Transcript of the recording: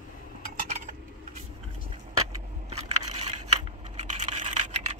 (no speech)